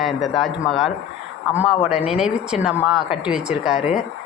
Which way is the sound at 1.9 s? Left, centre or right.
Left.